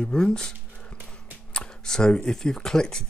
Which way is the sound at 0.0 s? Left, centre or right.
Centre.